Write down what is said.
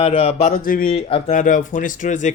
12 GB আপনার phone storage.